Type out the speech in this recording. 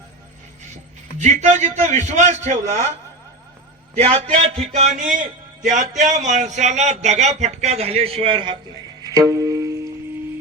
जिथं जिथं विश्वास ठेवला त्या त्या ठिकाणी त्या त्या माणसाला दगा फटका झाल्याशिवाय राहत नाही.